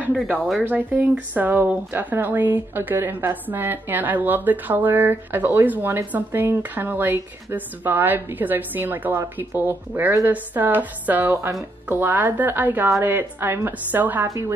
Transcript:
$100, I think, so definitely a good investment. And I love the color. I've always wanted something kind of like this vibe because I've seen like a lot of people wear this stuff, so I'm glad that I got it. I'm so happy with